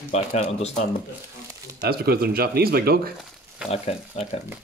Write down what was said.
But I can't understand them. That's because they're in Japanese, big dog. I can't.